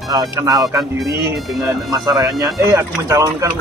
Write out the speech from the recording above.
Kenalkan diri dengan masyarakatnya. Aku mencalonkan.